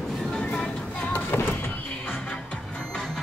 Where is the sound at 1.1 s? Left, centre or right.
Left.